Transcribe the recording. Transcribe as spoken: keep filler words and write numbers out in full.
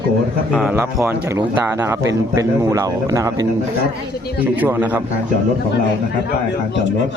อ่ารับพรจากหลวงตานะครับ เป็นเป็นหมู่เหล่านะครับ เป็น ช่วงๆนะครับ อาคารจอดรถของเรานะครับป้ายอาคารจอดรถ